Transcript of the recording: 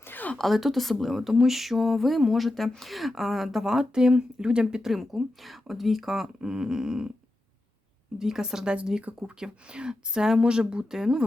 Але тут особливо, тому що ви можете давати людям підтримку. Двійка сердець, двійка кубків. Це може бути, ну, ви